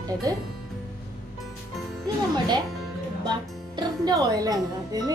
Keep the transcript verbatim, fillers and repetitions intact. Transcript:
ഇത് ഇത് നമ്മുടെ ബട്ടറിന്റെ ഓയിലാണ്. അതിൽ.